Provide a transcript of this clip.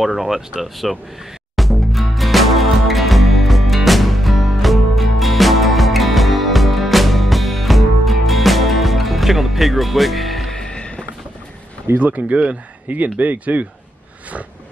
Water and all that stuff. So check on the pig real quick. He's looking good. He's getting big too.